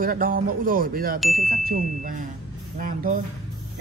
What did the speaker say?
Tôi đã đo mẫu rồi, bây giờ tôi sẽ sát trùng và làm thôi.